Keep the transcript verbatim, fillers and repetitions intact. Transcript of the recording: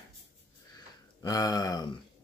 Um.